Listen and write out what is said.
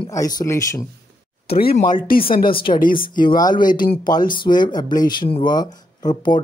Isolation. Three multicenter studies evaluating pulse wave ablation were reported.